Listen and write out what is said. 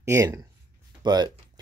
In, but